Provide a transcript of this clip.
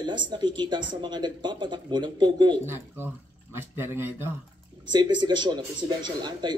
Madalas nakikita sa mga nagpapatakbo ng POGO. Nako, master nga ito. Sa investigasyon ng Presidential Anti-